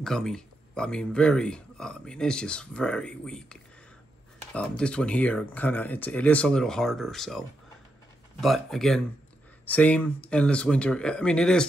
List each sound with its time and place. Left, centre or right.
0.0 s speech: centre